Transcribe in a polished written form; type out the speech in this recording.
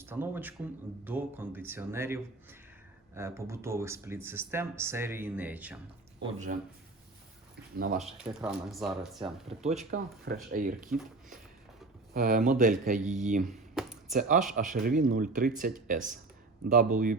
Установочку до кондиціонерів побутових спліт-систем серії Nature. Отже, на ваших екранах зараз ця приточка Fresh Air Kit. Моделька її CH HRV 030S.